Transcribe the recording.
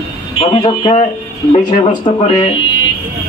অভিযোগকে বিষয়বস্তু করে।